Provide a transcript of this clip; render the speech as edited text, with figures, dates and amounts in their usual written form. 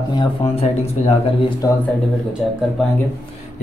में आप phone settings पे जाकर भी इंस्टॉल सर्टिफिकेट को चेक कर पाएंगे।